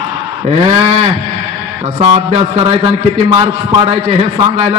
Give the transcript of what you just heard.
ए, कसा अभ्यास करायचा आणि किती मार्क्स पाडायचे हे सांगायला.